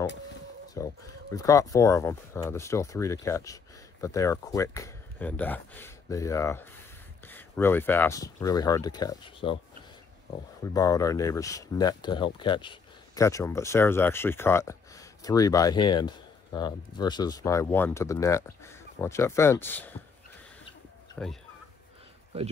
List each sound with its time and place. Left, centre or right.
0.7 s speech: centre
10.6 s speech: centre
21.2 s speech: centre